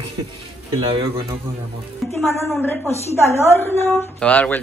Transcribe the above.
Que la veo con ojos de amor. Estoy mandando un repollito al horno. Te va a dar vuelta.